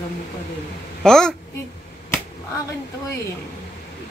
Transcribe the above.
Mo pa rin. Ha? Eh, akin to eh.